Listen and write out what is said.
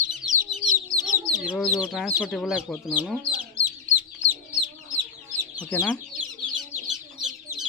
ఈరోజు ట్రాన్స్పోర్ట్ ఇవ్వలేకపోతున్నాను, ఓకేనా?